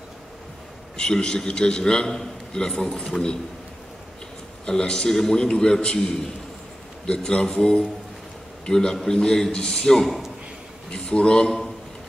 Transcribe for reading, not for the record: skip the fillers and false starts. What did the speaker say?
Monsieur le secrétaire général de la francophonie, à la cérémonie d'ouverture des travaux de la première édition du Forum.